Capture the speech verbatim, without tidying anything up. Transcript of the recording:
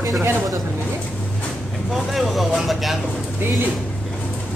ఎన్ని క్యాన్లు పోతుంది సార్ మీది? పోతాయి ఒక వంద క్యాన్లు. డైలీ.